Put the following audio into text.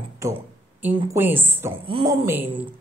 In questo momento.